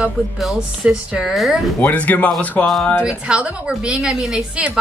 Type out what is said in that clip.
Up with Bill's sister. What is good, Marble Squad? Do we tell them what we're being? I mean, they see it.